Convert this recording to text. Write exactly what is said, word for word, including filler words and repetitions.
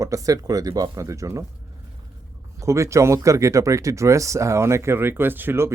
Set করে দিব আপনাদের জন্য। খুবই চমৎকার গেট আপের একটি ড্রেস, অনেকের রিকোয়েস্ট ছিল।